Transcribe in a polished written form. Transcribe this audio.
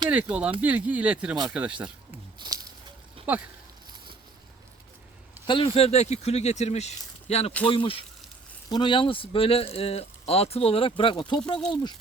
Gerekli olan bilgi iletirim arkadaşlar. Bak. Kaloriferdeki külü getirmiş. Yani koymuş. Bunu yalnız böyle atıl olarak bırakma. Toprak olmuş.